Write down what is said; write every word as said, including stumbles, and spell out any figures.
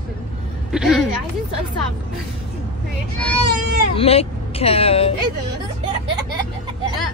آه، عايزين سؤال صعب. مكة. إيه ده؟ لا.